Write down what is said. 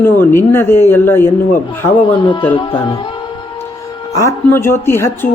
ನಿನ್ನದೇ ಎಲ್ಲ ಎನ್ನುವ ಭಾವವನ್ನು ತರುತ್ತಾನೆ. ಆತ್ಮಜ್ಯೋತಿ ಹಚ್ಚುವ.